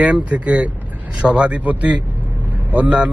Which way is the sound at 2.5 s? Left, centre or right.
Right.